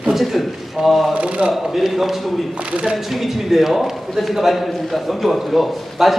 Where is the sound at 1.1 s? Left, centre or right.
Right.